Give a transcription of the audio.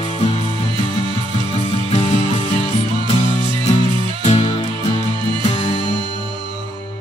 (no speech)